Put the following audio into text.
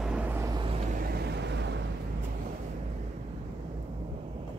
(no speech)